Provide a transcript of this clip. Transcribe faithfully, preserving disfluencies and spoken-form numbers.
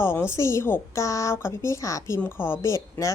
องสี่หกเก้าค่ะพี่ๆค่ะพิมพ์ขอเบ็ดนะ